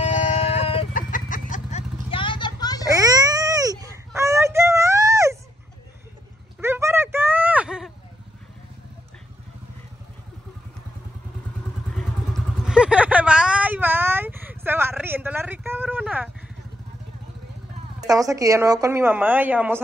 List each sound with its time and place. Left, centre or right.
0.0 s music: left
1.5 s vehicle: left
2.9 s baby cry: centre
6.6 s a sound: centre
12.6 s a sound: centre
18.0 s a woman's voice: centre